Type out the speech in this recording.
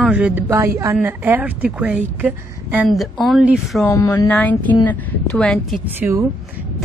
Damaged by an earthquake and only from 1922.